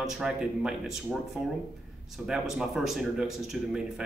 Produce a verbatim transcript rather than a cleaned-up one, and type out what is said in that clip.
Contracted maintenance work for them. So that was my first introductions to the manufacturing.